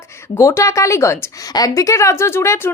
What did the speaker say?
গোটা কালীগঞ্জ। একদিকে রাজ্য জুড়ে।